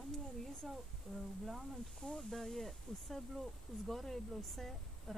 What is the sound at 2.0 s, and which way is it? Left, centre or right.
Speech, centre.